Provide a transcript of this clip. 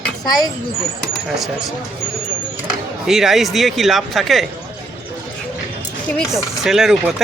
Size বুঝে। আচ্ছা আচ্ছা। এই রাইস দিয়ে কি লাভ থাকে? সীমিত। সেলের উপর।